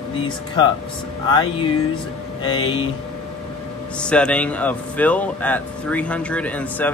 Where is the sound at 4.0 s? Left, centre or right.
Centre.